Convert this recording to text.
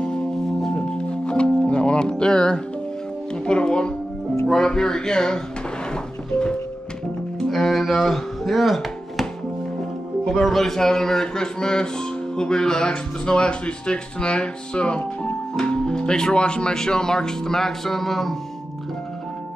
And that one up there. We'll put it one right up here again. And yeah, hope everybody's having a Merry Christmas. Hope the snow actually sticks tonight. So thanks for watching my show, Marcus the Maximum.